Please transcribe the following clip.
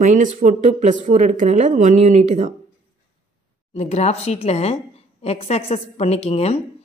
-4 to +4 எடுக்கிறனால அது 1 unit தான். இந்த கிராஃப் ஷீட்டில் எக்ஸ் ஆக்சஸ் பண்ணிக்கிங்க.